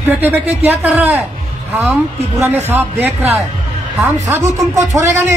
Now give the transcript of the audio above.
बेटे बेटे क्या कर रहा है? हम त्रिपुरा में साफ देख रहा है, हम साधु तुमको छोड़ेगा नहीं।